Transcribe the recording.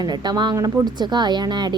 കേട്ടോ. വാങ്ങണ പൊടിച്ച കായാണ് ആഡ്.